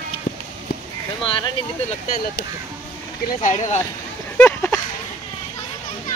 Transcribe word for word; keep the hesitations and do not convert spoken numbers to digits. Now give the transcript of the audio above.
मैं मारा नहीं तो लगता है लत के लिए साइड में मार।